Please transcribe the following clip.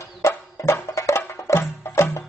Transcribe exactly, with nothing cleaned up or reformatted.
(no speech)